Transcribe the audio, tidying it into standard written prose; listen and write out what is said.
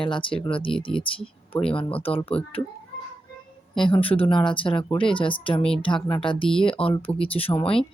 এলাচের গুঁড়া দিয়ে দিয়েছি পরিমাণ মতো, অল্প একটু। এখন শুধু নাড়াচাড়া করে জাস্ট আমি ঢাকনাটা দিয়ে অল্প কিছু সময়।